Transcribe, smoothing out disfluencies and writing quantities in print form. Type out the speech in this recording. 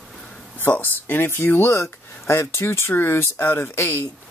False. And if you look, I have 2 trues out of 8.